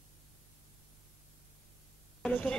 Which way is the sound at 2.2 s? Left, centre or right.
Left.